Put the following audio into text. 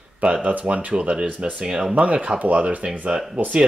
But that's one tool that is missing, among a couple other things that we'll see.